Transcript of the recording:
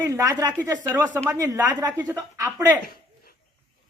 લાજ રાખી છે, સર્વ સમાજની લાજ રાખી છે, તો આપણે.